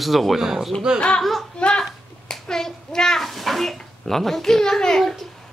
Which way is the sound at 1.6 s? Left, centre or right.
Left.